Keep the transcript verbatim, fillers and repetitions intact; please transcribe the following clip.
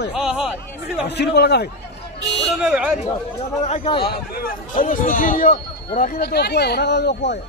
Shir ba laga hay. Waraaqina waa ku haya, waraaqada waa ku haya.